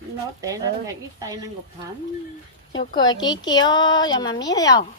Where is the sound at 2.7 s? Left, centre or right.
Centre.